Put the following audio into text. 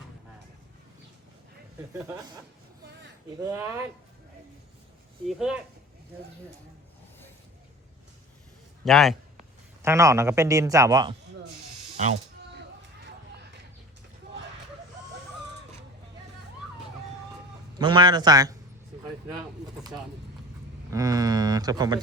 อีเพื่อน อีเพื่อน ยาย ทางนอกน่ะก็เป็นดินเจ้าบ่ เอ้า มึงมาแต่ไส สบายดีพี่น้อง มาแต่สอน สมพอมัน